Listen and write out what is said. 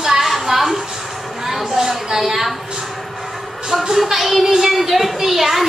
Ka, ma'am? Ma'am, kaya? Huwag mo kainin yan, dirty yan.